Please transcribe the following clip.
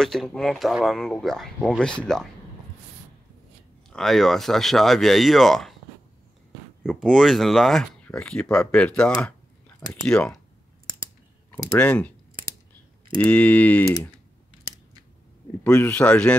Tem que montar lá no lugar. Vamos ver se dá. Aí, ó, essa chave aí, ó. Eu pus lá, aqui para apertar. Aqui, ó. Compreende? E pus o sargento.